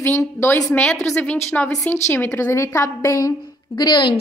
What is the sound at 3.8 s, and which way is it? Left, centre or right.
Speech, left.